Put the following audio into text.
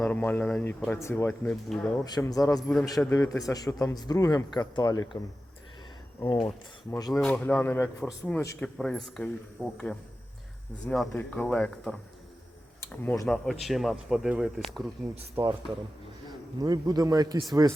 Нормально на ній працювати не буде. В общем, зараз будемо ще дивитися, що там з другим каталіком. От, можливо, глянемо, як форсуночки прискають, поки знятий колектор. Можна очима подивитись, крутнуть стартером. Ну і будемо якісь висновки.